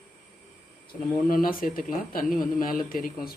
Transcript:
So நம்ம ஒன்று ஒன்றா சேர்த்துக்கலாம். தண்ணி வந்து மேலே தெறிக்கும்.